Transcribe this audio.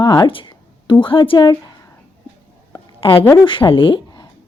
March 2011 সালে।